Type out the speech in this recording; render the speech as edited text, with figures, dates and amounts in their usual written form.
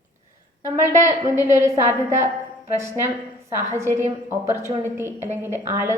നമ്മളുടെ മുന്നിലൊരു സാധ്യത, പ്രശ്നം, സാഹചര്യം, ഓപ്പർച്യൂണിറ്റി അല്ലെങ്കിൽ ആളുകൾ.